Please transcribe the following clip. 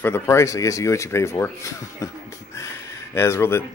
For the price, I guess you get what you pay for. It has really